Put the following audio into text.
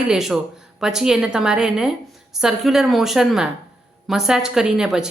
લેશો પછી એને તમારે એને સર્ક્યુલર મોશનમાં મસાજ કરીને પછી.